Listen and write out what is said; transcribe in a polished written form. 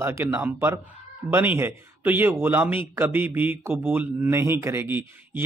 के नाम पर बनी है। तो ये ग़ुलामी कभी भी कबूल नहीं करेगी।